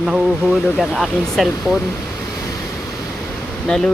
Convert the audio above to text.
Mahuhulog ang aking cellphone.